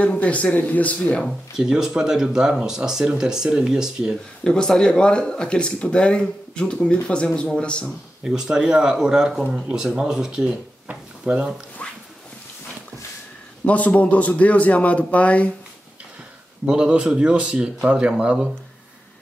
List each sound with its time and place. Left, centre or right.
0.0 s a man's voice: left
1.6 s speech: centre
4.5 s speech: centre
8.2 s speech: centre
11.8 s a sound: left
13.7 s a man's voice: left
16.6 s speech: centre